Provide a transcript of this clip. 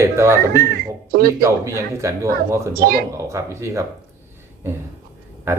แต่ว่าก็มีหกมีเก้ามีหยังคือกันอยู่เอาหัวขึ้นหัวลงเอาครับพี่ซี่ครับ เออ อาจ